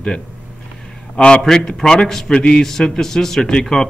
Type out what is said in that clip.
Did. Predict the products for these synthesis or decomposition.